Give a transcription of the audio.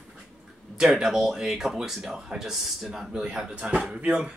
Daredevil a couple weeks ago. I just did not really have the time to review him.